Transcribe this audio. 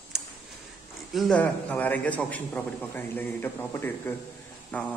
இல்லை நான் வேறு எங்கேயாச்சும் ஆப்ஷன் ப்ராப்பர்ட்டி பார்க்குறேன், இல்லை என்கிட்ட ப்ராப்பர்ட்டி இருக்குது, நான்.